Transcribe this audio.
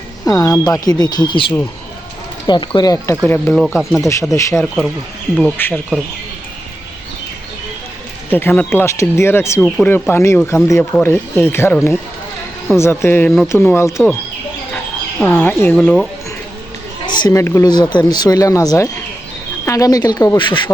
বাকি দেখি কিছু অ্যাড করে একটা করে ব্লগ আপনাদের সাথে শেয়ার করব, ব্লগ শেয়ার করব। এখানে প্লাস্টিক দিয়ে রাখছি, উপরে পানি ওখান দিয়ে পড়ে, এই কারণে যাতে নতুন ওয়াল তো এগুলো সিমেন্টগুলো যাতে চইলা না যায়। আগামীকালকে অবশ্য।